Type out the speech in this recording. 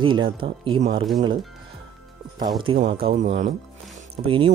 ഇല്ലാത്ത ഈ മാർഗങ്ങൾ പ്രാവർത്തികമാക്കാവുന്നതാണ്. അപ്പോൾ ഇനിയും.